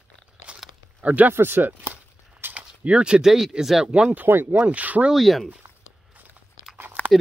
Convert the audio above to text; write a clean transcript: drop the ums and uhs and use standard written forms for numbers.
Our deficit year to date is at 1.1 trillion. It